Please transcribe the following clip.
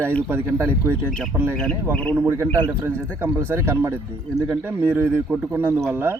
5-10 quintal ఎక్కువ అయితే అని చెప్పనులే, కానీ ఒక 2-3 క్వింటాల డిఫరెన్స్ అయితే కంపల్సరీ కనబడిద్ది. ఎందుకంటే మీరు ఇది కొట్టుకున్నందువల్ల.